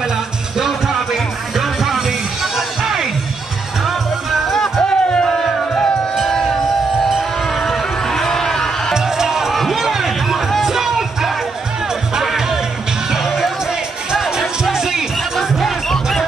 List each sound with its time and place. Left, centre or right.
0.6 s music: centre
4.5 s music: centre
6.3 s a sound: centre
7.1 s music: centre
7.6 s music: centre
8.9 s music: centre
9.5 s a sound: centre
10.7 s music: centre